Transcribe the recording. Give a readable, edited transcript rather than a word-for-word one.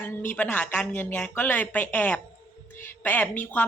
มีปัญหาการเงินไงก็เลยไปแอบมีความ